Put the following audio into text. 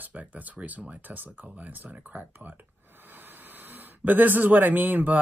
That's the reason why Tesla called Einstein a crackpot. But this is what I mean by